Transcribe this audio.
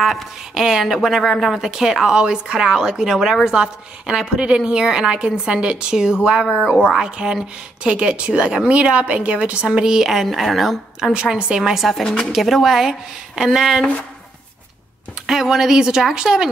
And whenever I'm done with the kit, I'll always cut out like, you know, whatever's left, and I put it in here, and I can send it to whoever, or I can take it to like a meetup and give it to somebody. And I don't know, I'm trying to save my stuff and give it away. And then I have one of these, which I actually haven't